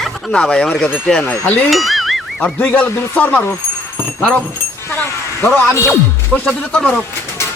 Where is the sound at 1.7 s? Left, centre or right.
Centre.